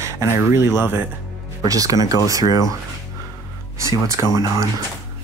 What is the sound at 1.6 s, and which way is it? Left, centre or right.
Speech, right.